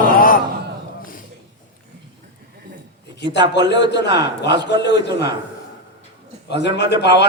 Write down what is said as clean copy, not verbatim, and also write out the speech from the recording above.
কিতাব পড়লে হইতো না, ওয়াজ করলে হইতো না, ওয়াজের মধ্যে পাওয়ার।